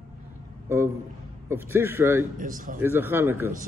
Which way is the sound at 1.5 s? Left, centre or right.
Centre.